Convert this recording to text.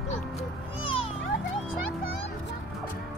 No, don't chuck 'em.